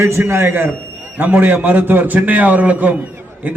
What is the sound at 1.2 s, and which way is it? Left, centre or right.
A man's voice, right.